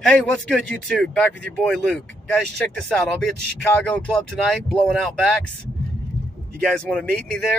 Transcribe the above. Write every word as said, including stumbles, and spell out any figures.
Hey, what's good, YouTube? Back with your boy Luke. Guys, check this out. I'll be at the Chicago Club tonight, blowing out backs. You guys want to meet me there?